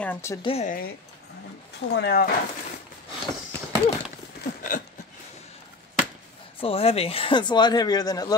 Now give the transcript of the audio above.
And today I'm pulling out, it's a little heavy. It's a lot heavier than it looks.